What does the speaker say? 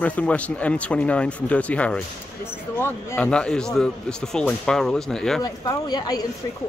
Smith & Wesson M29 from Dirty Harry. This is the one, yeah. And that is the full-length barrel, isn't it? Yeah. Full-length barrel, yeah, 8 3/4.